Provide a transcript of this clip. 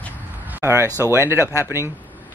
Alright, so what ended up happening